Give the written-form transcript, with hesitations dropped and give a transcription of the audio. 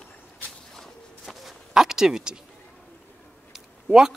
Activity. Work.